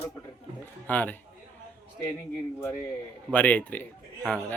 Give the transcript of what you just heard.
ಹಾಂ ರೀ. Steering gearing ಬಾರಿ. ಭಾರಿ ಐತ್ರಿ. ಹಾಂ.